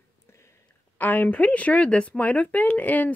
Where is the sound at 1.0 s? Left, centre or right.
Left.